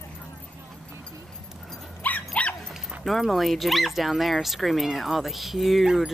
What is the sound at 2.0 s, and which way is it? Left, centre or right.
Dog, left.